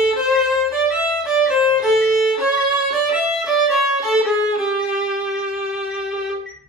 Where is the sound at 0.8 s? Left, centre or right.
Centre.